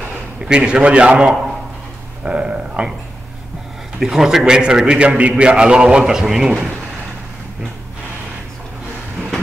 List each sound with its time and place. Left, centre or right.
0.5 s a man's voice: centre
4.0 s a man's voice: centre